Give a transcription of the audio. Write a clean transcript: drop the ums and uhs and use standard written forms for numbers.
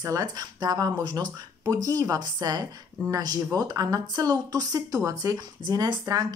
Selec dává možnost podívat se na život a na celou tu situaci z jiné stránky.